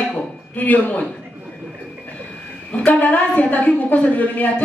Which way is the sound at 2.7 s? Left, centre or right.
Left.